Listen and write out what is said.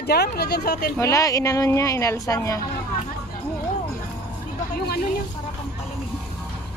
Diyan, wala dyan sa atin. Wala, inano niya, inalsa niya. Oo. Yung ano niya, para pampalamig.